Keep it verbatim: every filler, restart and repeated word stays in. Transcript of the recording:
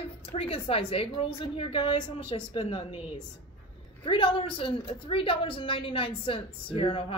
Pretty good size egg rolls in here, guys. How much I spend on these? Three dollars and three dollars and ninety-nine cents here in Ohio.